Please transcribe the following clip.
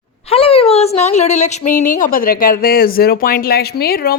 Hello viewers, நாங்களோட Lakshmi, நீங்கள் பார்த்துருக்கிறது 0 point Lakshmi. ரொம்ப.